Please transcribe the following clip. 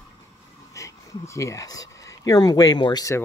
Yes, you're way more civil.